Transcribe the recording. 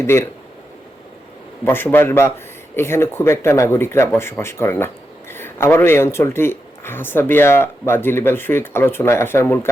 বসবাস বা এখানে খুব একটা নাগরিকরা বসবাস করে না। আবারও এই অঞ্চলটি হাসাবিয়া বা জিলিব আল শুয়ুখ আলোচনায় আসার মূল